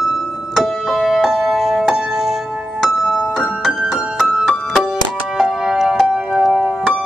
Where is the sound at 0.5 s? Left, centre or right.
Centre.